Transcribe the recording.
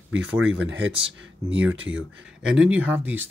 before it even hits near to you. And then you have these